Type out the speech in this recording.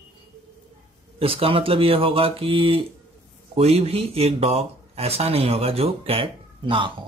इसका मतलब यह होगा कि कोई भी एक डॉग ऐसा नहीं होगा जो कैट ना हो।